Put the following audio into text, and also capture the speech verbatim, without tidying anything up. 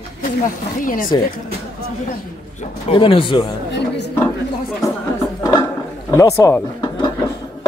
سير. لمن نهزوها؟ لا صال.